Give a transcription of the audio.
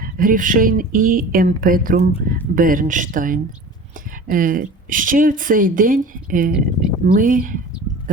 Гріфшейн і Емпетрум Бернштайн. Ще в цей день ми